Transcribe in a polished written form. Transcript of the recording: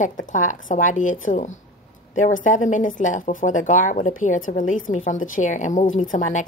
Checked the clock, so I did too. There were 7 minutes left before the guard would appear to release me from the chair and move me to my next.